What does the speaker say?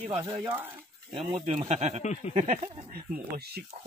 Muab twg mas mus ua sib.